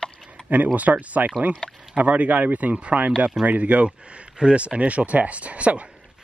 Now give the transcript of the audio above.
And it will start cycling. I've already got everything primed up and ready to go for this initial test. So